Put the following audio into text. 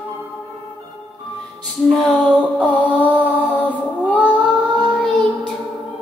Snow of white.